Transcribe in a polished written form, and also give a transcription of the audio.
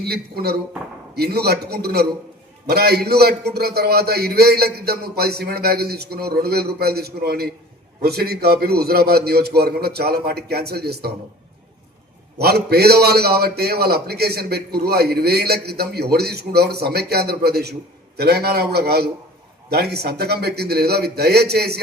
ఇల్లు ఇప్పుకున్నారు, ఇల్లు కట్టుకుంటున్నారు. మరి ఆ ఇల్లు కట్టుకుంటున్న తర్వాత 20 ఏళ్ల క్రితం నువ్వు 10 సిమెంట్ బ్యాగులు తీసుకున్నావు, 2000 రూపాయలు తీసుకున్నావు అని ప్రొసీడింగ్ కాపీలు హుజురాబాద్ నియోజకవర్గంలో చాలా మాటికి క్యాన్సిల్ చేస్తా ఉన్నావు. వాళ్ళు పేదవాళ్ళు కాబట్టి వాళ్ళు అప్లికేషన్ పెట్టుకుర్రు. ఆ 20 ఏళ్ల క్రితం ఎవరు తీసుకుంటారు? సమైక్య ఆంధ్రప్రదేశ్, తెలంగాణ కూడా కాదు, దానికి సంతకం పెట్టింది లేదు. అవి దయచేసి.